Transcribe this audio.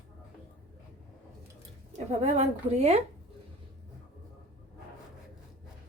এভাবে আবার ঘুরিয়ে।